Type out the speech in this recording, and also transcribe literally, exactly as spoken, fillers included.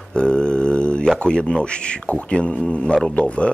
Jako jedności, kuchnie narodowe.